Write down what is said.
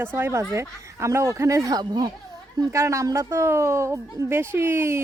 6 বাজে, আমরা ওখানে যাব, কারণ আমরা তো বেশি।